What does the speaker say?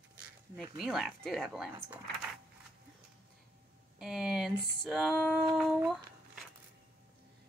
Make me laugh too to have a lamb in school. And so